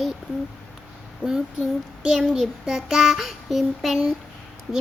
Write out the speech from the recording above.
อุ๋งอิ๋งเตรียมหยิบปากกายิ้มเป็น